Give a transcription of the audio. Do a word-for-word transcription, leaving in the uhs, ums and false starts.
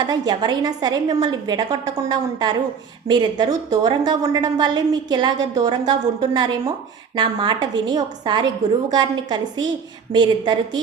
కదా ఎవరైనా సరే మిమ్మల్ని విడగొట్టకుండా ఉంటారు. మీరిద్దరూ దూరంగా ఉండడం వల్లే మీకు ఇలాగ దూరంగా ఉంటున్నారేమో. నా మాట విని ఒకసారి గురువు గారిని కలిసి మీరిద్దరికీ.